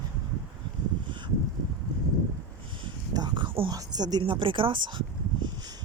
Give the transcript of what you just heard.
Так, о, це дивна прикраса.